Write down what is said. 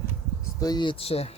Стоїть ще.